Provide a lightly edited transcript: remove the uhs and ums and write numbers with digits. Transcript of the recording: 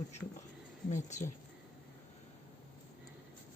Buçuk metre.